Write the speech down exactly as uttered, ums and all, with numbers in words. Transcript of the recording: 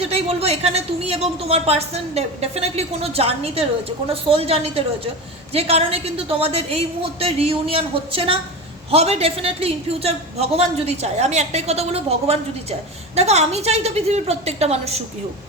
যেটাই বলবো, এখানে তুমি এবং তোমার পার্সন ডেফিনেটলি কোনো জার্নিতে রয়েছে, কোনো সোল জার্নিতে রয়েছে, যে কারণে কিন্তু তোমাদের এই মুহূর্তে রিইউনিয়ন হচ্ছে না। হবে definitely in future, ভগবান যদি চায়। আমি একটাই কথা বলবো, ভগবান যদি চায়। দেখো, আমি চাই তো পৃথিবীর প্রত্যেকটা মানুষ সুখী হোক।